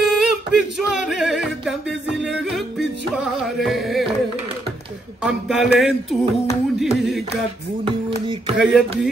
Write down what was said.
În picioare, de-am de zile în picioare. Am talentul unicat, că e.